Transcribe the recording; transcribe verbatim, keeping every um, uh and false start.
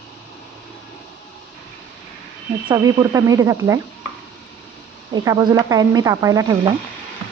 चवीपुरतं मीठ घातलं आहे. एका बाजूला पॅन मी तापायला ठेवला आहे.